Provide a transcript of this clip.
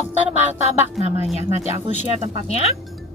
Dokter Martabak namanya. Nanti aku share tempatnya.